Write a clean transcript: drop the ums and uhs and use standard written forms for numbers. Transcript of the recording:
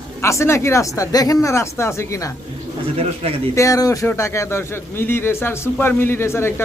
আছে নাকি রাস্তা? দেখেন না রাস্তা আছে কিনা। আচ্ছা, 1300 টাকা দিয়ে। 1300 টাকায় দর্শক, মিলি রেসার, সুপার মিলি রেসার একটা।